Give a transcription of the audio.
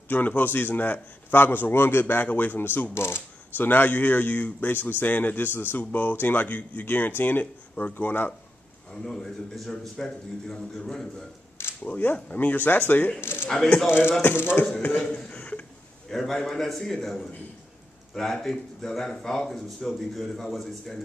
During the postseason that the Falcons were one good back away from the Super Bowl. So now you're here, you basically saying that this is a Super Bowl team, like you're guaranteeing it or going out. I don't know. It's your perspective. Do you think I'm a good running back? Well, yeah. I mean, your stats say it. I mean, it's up to the person. Everybody might not see it that way. But I think the Atlanta Falcons would still be good if I wasn't standing.